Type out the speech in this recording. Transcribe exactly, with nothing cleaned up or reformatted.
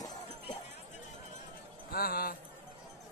हाँ हाँ।